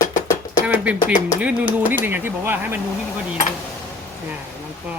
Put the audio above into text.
ให้มันปริมๆหรือนูนๆนิดนึงอย่างที่บอกว่าให้มันนูนนิดนึงก็ดีนะ มันก็